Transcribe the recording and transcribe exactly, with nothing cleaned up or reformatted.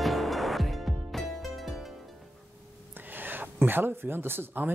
Hello everyone, this is Ahmed.